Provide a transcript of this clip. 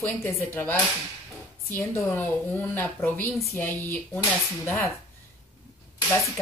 Fuentes de trabajo, siendo una provincia y una ciudad.